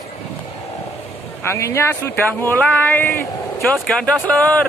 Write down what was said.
Anginnya sudah mulai jos gandos lur.